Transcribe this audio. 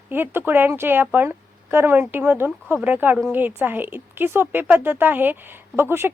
हे तुकड्यांचे आपण करवंटीमधून खोबरं काढून घ्यायचं आहे. इतकी सोपी पद्धत आहे, बघू शकता.